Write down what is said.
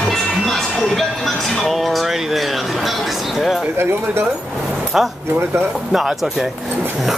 Alrighty then. Yeah. You want me to tell him? Huh? You want to tell him? No, it's okay.